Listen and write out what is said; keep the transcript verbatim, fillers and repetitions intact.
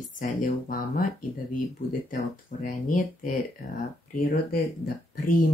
Iscelje u vama i da vi budete otvorenije te a, prirode, da primate.